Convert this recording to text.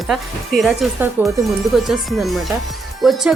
తీరా చూస్తే కోతి ముందుకు వచ్చేస్తుంది అనమాట. వచ్చే.